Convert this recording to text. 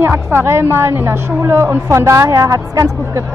Aquarellmalen in der Schule und von daher hat es ganz gut